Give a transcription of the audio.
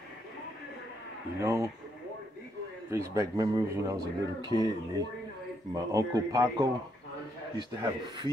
You know, brings back memories when I was a little kid. And my Uncle Paco used to have a